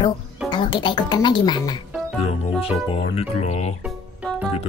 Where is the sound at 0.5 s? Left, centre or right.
Centre.